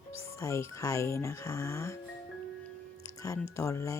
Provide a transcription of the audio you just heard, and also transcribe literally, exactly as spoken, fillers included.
ใส่ไข่นะคะ ขั้นตอนแร